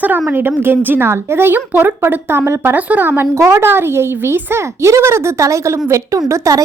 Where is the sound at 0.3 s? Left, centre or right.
Right.